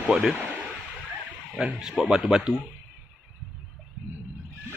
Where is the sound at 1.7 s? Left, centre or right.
Centre.